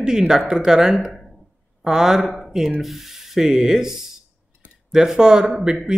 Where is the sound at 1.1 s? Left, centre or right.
Centre.